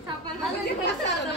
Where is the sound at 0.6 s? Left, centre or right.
Left.